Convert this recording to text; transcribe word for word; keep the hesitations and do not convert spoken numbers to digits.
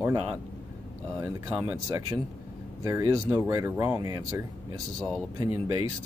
Or not uh, in the comment section. There is no right or wrong answer. This is all opinion based.